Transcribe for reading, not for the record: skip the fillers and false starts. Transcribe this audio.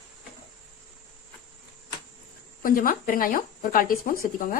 கொஞ்சமா பெருங்காயம் ஒரு 1/4 டீஸ்பூன் சேர்த்திக்கோங்க.